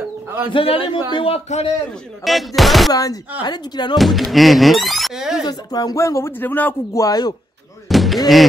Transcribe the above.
Nze nali mubbi wa Kaleerwe. Abantu tebali bangi, ate jjukira n'obudde. Twanguwe nga obudde tebunakuggwayo.